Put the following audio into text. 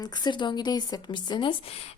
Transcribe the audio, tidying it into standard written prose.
Kısır döngüde hissetmişsiniz.